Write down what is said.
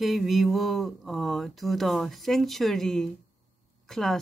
Okay, we will do the sanctuary class.